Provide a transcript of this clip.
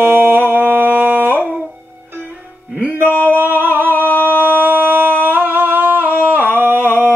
나와.